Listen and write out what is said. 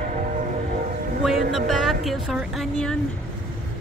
Way in the back is our onion.